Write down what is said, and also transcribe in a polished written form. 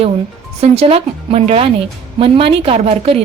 येऊन संचालक मंडळाने मनमानी कारभार करीत.